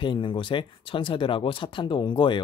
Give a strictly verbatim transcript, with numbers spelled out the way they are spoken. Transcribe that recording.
있는 곳에 천사들하고 사탄도 온 거예요.